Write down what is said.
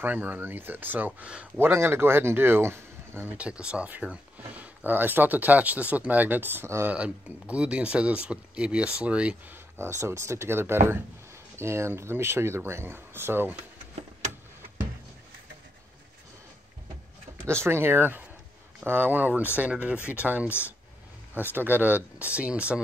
Primer underneath it. So what I'm going to go ahead and do, let me take this off here. I still have to attach this with magnets. I glued the inside of this with ABS slurry so it would stick together better. And let me show you the ring. So this ring here, I went over and sanded it a few times. I still got to seam some